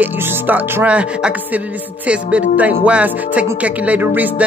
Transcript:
You should start trying. I consider this a test, better think wise. Taking calculated risks.